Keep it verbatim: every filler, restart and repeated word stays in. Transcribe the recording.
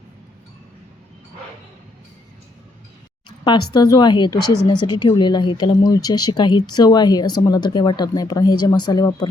Pasta जो आहे तो शिजण्यासाठी ठेवलेला आहे. त्याला मूळची अशी काही चव आहे असं मला तर काही वाटत नाही, पण हे जे मसाले वापर.